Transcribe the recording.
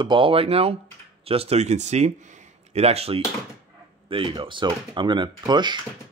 The ball right now, just so you can see, it actually, there you go. So I'm gonna push.